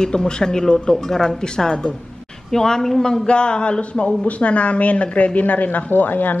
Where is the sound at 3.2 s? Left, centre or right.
Left.